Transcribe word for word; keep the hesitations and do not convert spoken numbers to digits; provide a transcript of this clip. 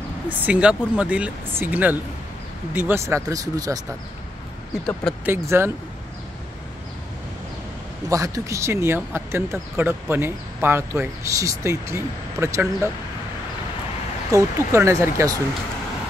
सिंगापूरमधील signal दिवस रात्र सुरूच असतात. इथं प्रत्येकजण वाहतुकीचे नियम अत्यंत कडकपणे पाळतोय. शिस्त इथली प्रचंड कौतुक करण्यासारखी असून.